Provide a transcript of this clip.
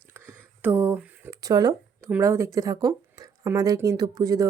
তো চলো তোমরাও দেখতে থাকো। আমাদের কিন্তু পুজো দেওয়া।